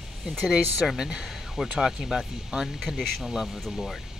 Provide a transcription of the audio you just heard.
In today's sermon, we're talking about the unconditional love of the Lord.